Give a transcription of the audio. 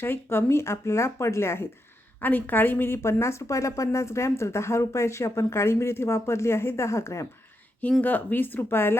कमी आपल्याला पडले आहेत. आणि काळी मिरी 50 रुपयाला 50 ग्रॅम, तर 10 रुपयाची आपण काळी मिरी इथे वापरली आहे 10 ग्रॅम. हिंग 20 रुपयाला.